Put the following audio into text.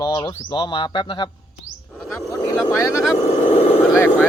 รอรถ10ล้อมาแป๊บนะครับ นะครับรถนี้เราไปแล้วนะครับ อันแรกไป